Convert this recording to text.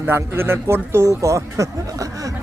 ทางอื่นนั้นก้นตู้ก่อ